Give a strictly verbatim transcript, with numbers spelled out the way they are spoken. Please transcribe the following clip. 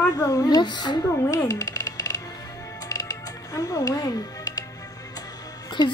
I go in. Yes. I'm go in. I'm go in. Cause.